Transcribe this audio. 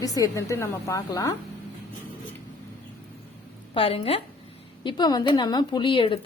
எப்படி சேர்த்துட்டு நம்ம பார்க்கலாம். பாருங்க, இப்போ வந்து நம்ம புளி எடுத்து.